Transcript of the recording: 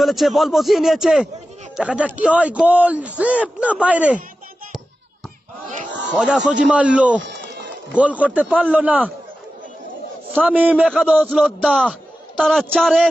চলেছে, বল বসিয়ে নিয়েছে, দেখা যাক কি হয়। গোল সেভ না বাইরে, সোজাসুজি মারলো, গোল করতে পারলো না। শামীম একাদশ লোদ্দা, তারা 4-এ।